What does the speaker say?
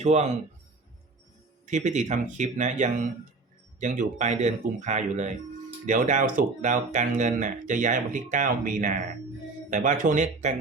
ช่วง ที่พี่ติทำคลิปนะยังอยู่ปลายเดือนกุมภาอยู่เลย เดี๋ยวดาวศุกร์ดาวการเงินน่ะจะย้ายวันที่9มีนา แต่ว่าช่วงนี้การ